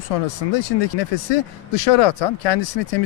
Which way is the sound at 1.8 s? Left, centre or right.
Left.